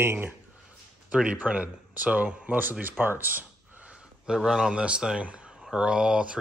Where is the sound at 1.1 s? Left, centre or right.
Right.